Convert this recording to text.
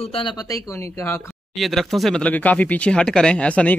पता ही कोनी। ये दरख्तों से मतलब कि काफ़ी पीछे हट करें, ऐसा नहीं।